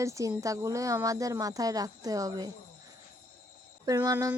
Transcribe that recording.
চিন্তাগুলোই আমাদের মাথায় রাখতে হবে। প্রেমানন্দ।